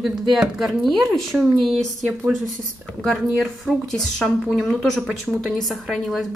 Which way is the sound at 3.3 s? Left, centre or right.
Centre.